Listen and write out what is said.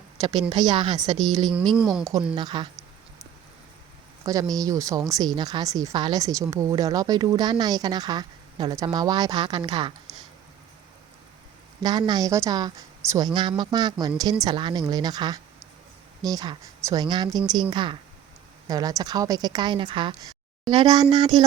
จะเป็นพญาหัสดีลิงมิ่งมงคลนะคะ ก็จะมีอยู่สองสีนะคะ สีฟ้าและสีชมพู เดี๋ยวเราไปดูด้านในกันนะคะ เดี๋ยวเราจะมาไหว้พระกันค่ะ ด้านในก็จะสวยงามมากๆ เหมือนเช่นศาลาหนึ่งเลยนะคะ นี่ค่ะ สวยงามจริง ๆ ค่ะ เดี๋ยวเราจะเข้าไปใกล้ ๆนะคะ และด้านหน้าที่เรา